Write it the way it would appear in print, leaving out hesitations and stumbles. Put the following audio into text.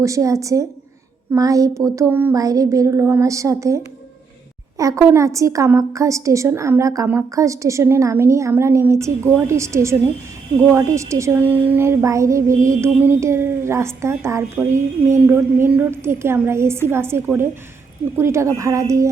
বসে আছে। মা এই প্রথম বাইরে বেরোলো আমার সাথে। এখন আছি কামাখ্যা স্টেশন। আমরা কামাখ্যা স্টেশনে নামিনি, আমরা নেমেছি গুয়াহাটি স্টেশনে। গুয়াহাটি স্টেশনের বাইরে বেরিয়ে 2 মিনিটের রাস্তা, তারপরেই main road. Main road থেকে আমরা এসি বাসে করে 20 টাকা ভাড়া দিয়ে।